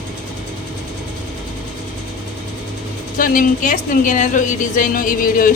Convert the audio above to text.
So ನಿಮ್ಮ case ನಿಮ್ಗೆ ಏನಾದರೂ ಈ ಡಿಸೈನು, ಈ ವಿಡಿಯೋ.